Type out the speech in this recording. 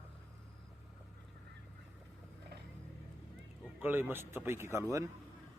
उकळे मस्त पैकी कालवण.